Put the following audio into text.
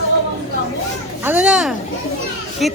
Ano na?